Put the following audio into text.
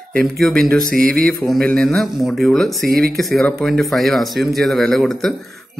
M cube into CV ഫോമിൽ നിന്ന് module Civic 0.5 assume ചെയ്ത വില കൊടുത്ത്.